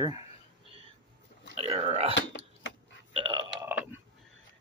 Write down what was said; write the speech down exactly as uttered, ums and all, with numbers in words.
Um,